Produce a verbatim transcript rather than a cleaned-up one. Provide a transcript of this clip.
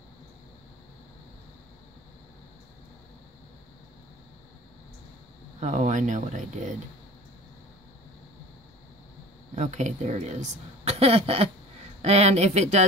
Oh, I know what I did. Okay, there it is. And if it does